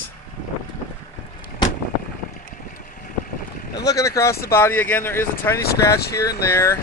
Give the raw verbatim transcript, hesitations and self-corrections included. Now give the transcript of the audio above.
And looking across the body again, there is a tiny scratch here and there.